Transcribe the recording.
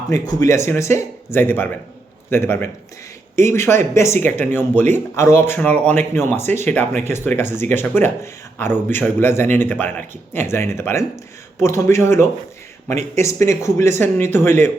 আপনি খুবিলাসিয়নেসে যাইতে পারবেন। এই বিষয়ে বেসিক একটা নিয়ম বলি, আরও অপশনাল অনেক নিয়ম আছে, সেটা আপনার খেস্তরের কাছে জিজ্ঞাসা করে আরও বিষয়গুলো জানিয়ে নিতে পারেন আর কি। হ্যাঁ, জানিয়ে নিতে পারেন। প্রথম বিষয় হলো, মানে স্পেনে খুবিলাসিয়ন নিতে হইলে